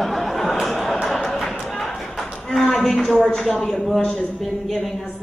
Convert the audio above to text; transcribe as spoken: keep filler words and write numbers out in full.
And I think George W. Bush has been giving us